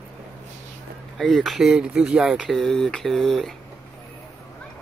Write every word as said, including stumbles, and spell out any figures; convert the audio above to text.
ไอ้เคลตุยาเคลเคล。